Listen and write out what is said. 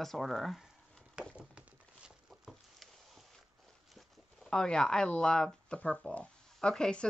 This order. Oh yeah, I love the purple. Okay, so